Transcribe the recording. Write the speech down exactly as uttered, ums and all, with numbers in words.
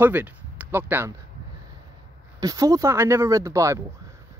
COVID, lockdown. Before that, I never read the Bible.